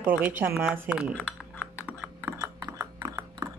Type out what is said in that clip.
Aprovecha más el.